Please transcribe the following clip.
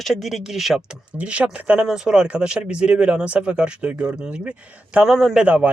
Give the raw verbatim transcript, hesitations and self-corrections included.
Direkt giriş yaptım. Giriş yaptıktan hemen sonra arkadaşlar, bizleri böyle ana sayfa karşılıyor gördüğünüz gibi. Tamamen bedava.